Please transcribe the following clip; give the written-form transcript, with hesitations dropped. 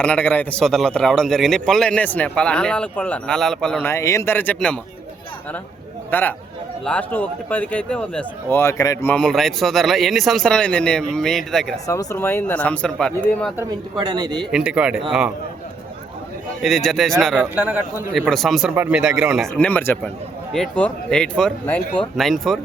కర్ణాటక రైతు సోదరులతో రావడం జరిగింది. పళ్ళు ఎన్ని వేసినాయి? పళ్ళు అన్ని? నాలుగు పళ్ళ. నాలుగు పళ్ళు ఉన్నాయి. ఏం ధర చెప్పినాము? ధర? లాస్ట్ 1.10కి అయితే వదిలేస్తాం. Okay, right. మామూలు రైతు సోదరులు ఎన్ని సంవత్సరాలు అయింది మీ ఇంటి దగ్గర? సంవత్సరం అయిందన్న. సంవత్సరం పాటు. ఇది మాత్రం ఇంటి కోడేనా ఇది? ఇంటికి వాడి. ఇది జత వేసినారు. ఎట్లైనా కట్టుకొని చూడు. ఇప్పుడు సంవత్సరం పాటు మీ దగ్గర ఉన్నాయి. నెంబర్ చెప్పండి. 84 84 94 94.